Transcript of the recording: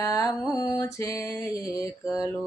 આવું છે એકલું.